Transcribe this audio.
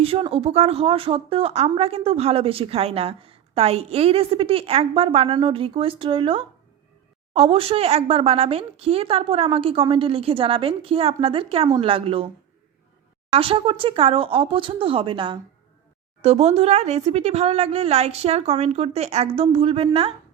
ভীষণ উপকার হওয়া সত্ত্বেও আমরা কিন্তু ভালোবেসে খাই না। তাই এই রেসিপিটি একবার বানানোর রিকোয়েস্ট রইল, অবশ্যই একবার বানাবেন, খেয়ে তারপর আমাকে কমেন্টে লিখে জানাবেন খেয়ে আপনাদের কেমন লাগলো। আশা করছি কারো অপছন্দ হবে না। তো বন্ধুরা, রেসিপিটি ভালো লাগলে like, share, comment করতে একদম ভুলবেন না।